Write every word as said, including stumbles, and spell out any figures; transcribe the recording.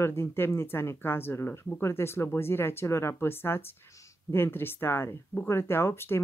Din temnița necazurilor. Bucură-te, slobozirea celor apăsați de întristare. Bucură-te, a obștei.